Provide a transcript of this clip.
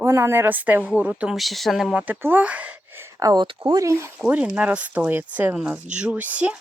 Вона не росте вгору, тому що ще нема тепла. А от корінь наростає. Це у нас Джусі.